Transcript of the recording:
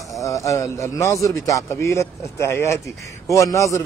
الناظر بتاع قبيلة، تحياتي، هو الناظر.